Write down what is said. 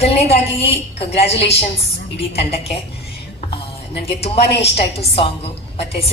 ಮೊದಲನೇದಾಗಿ ಕಂಗ್ರ್ಯಾಚುಲೇಷನ್ಸ್ ಇಡೀ ತಂಡಕ್ಕೆ. ನನಗೆ ತುಂಬಾನೇ ಇಷ್ಟ ಆಯ್ತು ಸಾಂಗು ಮತ್ತೆ.